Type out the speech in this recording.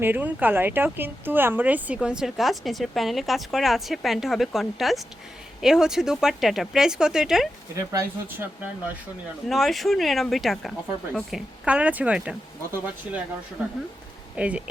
Maroon colour, এটাও কিন্তু embroidery সিকোয়েন্সের কাজ, নিচের প্যানেলে কাজ করা আছে, প্যান্টটা হবে কন্ট্রাস্ট। এ হচ্ছে দোপাট্টাটা। প্রাইস কত এটার? এটার প্রাইস হচ্ছে আপনার 999। 999 টাকা। Offer price. ওকে, কালার আছে কয়টা? গতবার ছিল 1100 টাকা। এই যে।